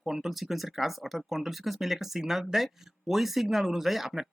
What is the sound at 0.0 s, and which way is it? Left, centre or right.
Speech, centre.